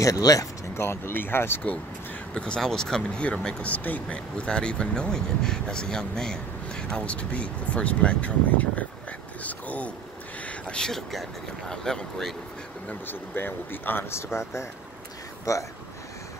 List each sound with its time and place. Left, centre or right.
0.0 s speech: left
0.7 s speech: left
2.3 s speech: centre
10.7 s speech: centre
13.0 s speech: left
15.5 s speech: left